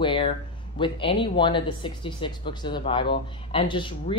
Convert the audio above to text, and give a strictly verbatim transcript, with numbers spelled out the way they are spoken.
With any one of the sixty-six books of the Bible and just really